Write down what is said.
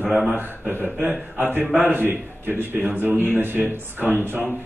W ramach PPP, a tym bardziej kiedyś pieniądze unijne się skończą.